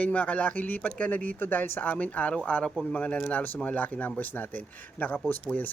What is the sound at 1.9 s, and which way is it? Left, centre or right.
Speech, left.